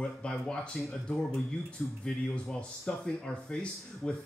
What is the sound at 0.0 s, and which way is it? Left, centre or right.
Speech, centre.